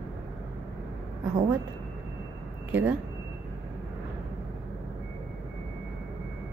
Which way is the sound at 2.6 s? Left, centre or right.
Centre.